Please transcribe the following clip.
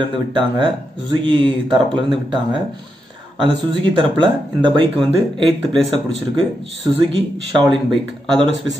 விட்டாங்க, சுசுகி தரப்புலேருந்து விட்டாங்க. அந்த சுசுகி தரப்பில் இந்த பைக் வந்து 8th பிளேஸை பிடிச்சிருக்கு, சுசுகி ஷாலின் பைக். அதோட.